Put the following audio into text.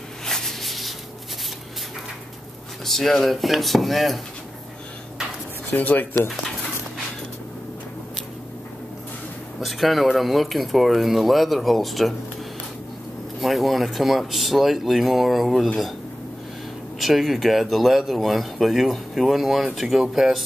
Let's see how that fits in there. Seems like that's kind of what I'm looking for in the leather holster. Might want to come up slightly more over the trigger guard, the leather one, but you wouldn't want it to go past.